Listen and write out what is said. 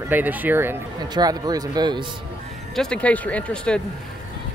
Day this year and try the Brews and Booze. Just in case you're interested.